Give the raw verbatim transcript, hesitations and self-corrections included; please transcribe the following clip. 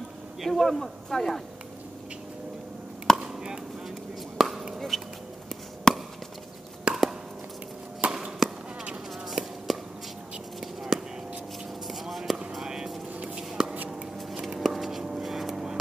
Yeah. Two one side out. Yeah, nine three one. Sorry, man. I wanted to try it. Ten three one.